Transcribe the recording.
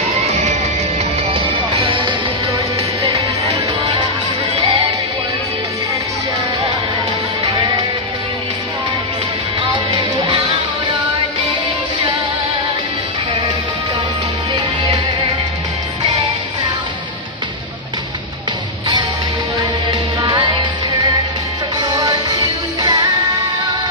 Her gorgeous face captures everyone's attention. Her beauty sparks all throughout our nation. Her goddessy figure stands out. Everyone admires her from north to south.